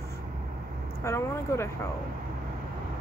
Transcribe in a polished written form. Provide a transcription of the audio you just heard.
I don't want to go to hell.